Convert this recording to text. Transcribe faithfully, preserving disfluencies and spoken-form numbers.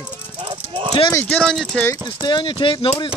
Jamie, get on your tape. Just stay on your tape. Nobody's.